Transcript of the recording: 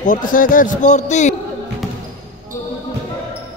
40 seconds, 40.